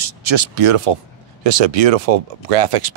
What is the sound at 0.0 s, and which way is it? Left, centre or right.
Speech, right.